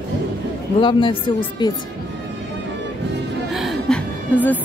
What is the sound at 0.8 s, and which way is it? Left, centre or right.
Speech, left.